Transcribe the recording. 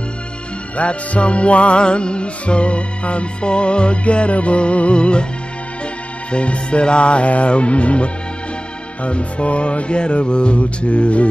That someone so unforgettable thinks that I am unforgettable too.